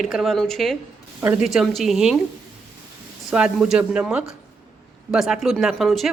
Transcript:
Add કરવાનું છે. અડધી ચમચી હિંગ, સ્વાદ મુજબ નમક, બસ આટલું જ નાખવાનું છે.